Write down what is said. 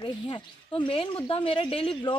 रही हैं। तो मेन मुद्दा मेरा डेली व्लॉग।